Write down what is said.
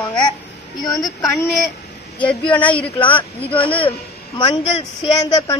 இது வந்து கண்ணு எப்படி வேணா இருக்கலாம். இது வந்து மஞ்சள் சேர்ந்த கண்.